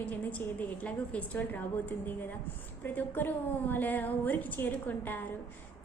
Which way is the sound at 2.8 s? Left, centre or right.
Left.